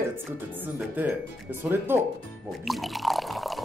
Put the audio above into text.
作って包んでて、でそれともうビール。